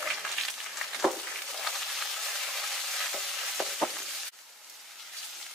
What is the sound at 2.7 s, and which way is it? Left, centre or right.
Stir, centre.